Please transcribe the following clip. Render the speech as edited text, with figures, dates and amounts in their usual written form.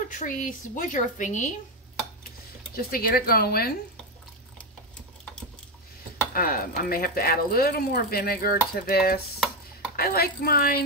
Tree Swisher thingy just to get it going. I may have to add a little more vinegar to this. I like mine.